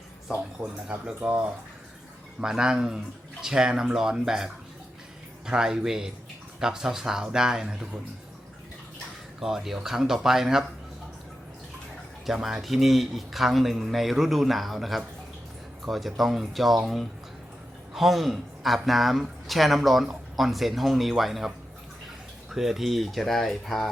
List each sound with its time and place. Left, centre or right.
0.6 s speech: centre
2.4 s speech: centre
9.4 s speech: centre
12.2 s speech: centre
22.5 s speech: centre